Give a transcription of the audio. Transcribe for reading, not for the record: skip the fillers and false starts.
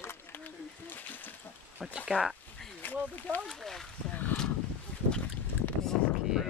What you got? Well, the dog. This is cute.